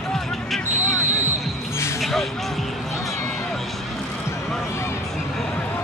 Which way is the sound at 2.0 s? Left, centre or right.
Centre.